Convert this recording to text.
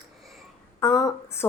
ആ.